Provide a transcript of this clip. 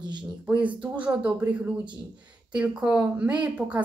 Z nich, bo jest dużo dobrych ludzi. Tylko my pokazujemy.